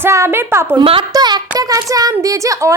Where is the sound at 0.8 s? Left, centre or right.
Right.